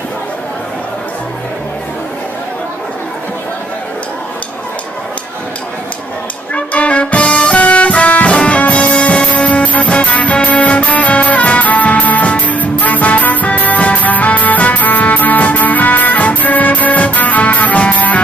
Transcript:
(no speech)